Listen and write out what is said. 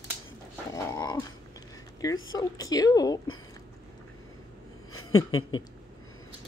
Aw, you're so cute.